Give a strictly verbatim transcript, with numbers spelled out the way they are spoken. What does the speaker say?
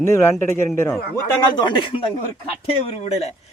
இன்னும் விளாண்டு அடிக்க ரெண்டு பேரும். ஊத்தங்கால் தோண்டி அங்க ஒரு கட்டையை ஒரு விடல.